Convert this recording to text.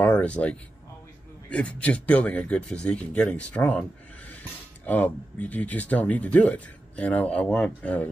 Far as like, if just building a good physique and getting strong, you just don't need to do it. And I want